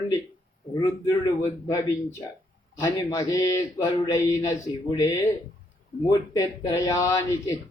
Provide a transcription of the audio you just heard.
నుండి రుద్రుడు ఉద్భవించాడు అని మహేశ్వరుడైన శివుడే మూర్తిత్రయానికి.